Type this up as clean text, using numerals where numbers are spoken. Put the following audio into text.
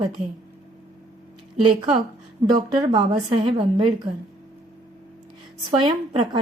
कथे. लेखक डॉक्टर बाबासाहेब आंबेडकर. स्वयंप्रकाश.